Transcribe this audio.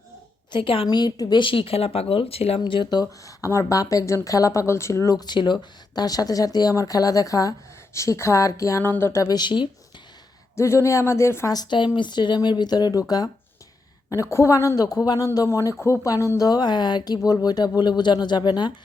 থেকে আমি একটু বেশি খেলা পাগল ছিলাম, যেহেতু আমার বাপ একজন খেলা পাগল ছিল, লোক ছিল, তার সাথে সাথে আমার খেলা দেখা শিখা আর কি আনন্দটা বেশি। দুজনেই আমাদের ফার্স্ট টাইম স্টেডিয়ামের ভিতরে ঢোকা, মানে খুব আনন্দ, খুব আনন্দ, মনে খুব আনন্দ, কি বলবো এটা বলে বোঝানো যাবে না।